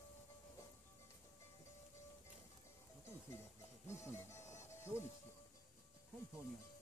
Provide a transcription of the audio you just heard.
どこの水道か本さんの今日にしよう。しっかり通りが。